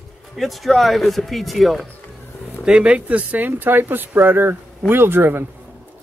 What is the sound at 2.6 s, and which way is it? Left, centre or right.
Speech, centre.